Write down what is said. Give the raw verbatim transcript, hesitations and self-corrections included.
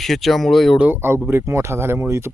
ह्याच्यामुळं एवढं आउटब्रेक मोठा झाल्यामुळे इथं.